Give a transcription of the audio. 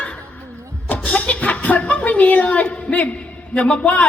มันจะขัดเขิดบ้างไม่มีเลย นี่อย่ามาว่า